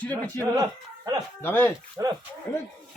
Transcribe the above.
যাবে।